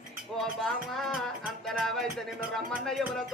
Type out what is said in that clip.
ఓ బామ్మ, అంతలావైతే నిన్ను రమ్మన్న ఎవరో.